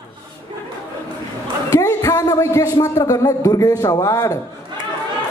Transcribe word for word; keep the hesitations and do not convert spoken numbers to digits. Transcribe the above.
केही थाहा नभई गेस मात्र गर्नलाई दुर्गेश अवार्ड।